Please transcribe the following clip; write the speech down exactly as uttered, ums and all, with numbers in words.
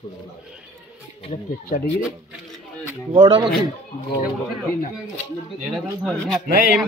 ପେଚା ଟିକେ। ଗଉଡ଼ ପକ୍ଷୀ। ନାଇଁ।